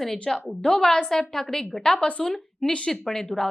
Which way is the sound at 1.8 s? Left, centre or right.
Left.